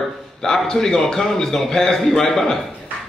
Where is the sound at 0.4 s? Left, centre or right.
Centre.